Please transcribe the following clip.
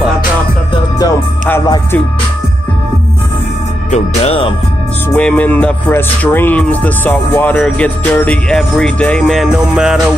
On top of the dome, I like to go dumb. Swim in the fresh streams, the salt water gets dirty every day, man, no matter.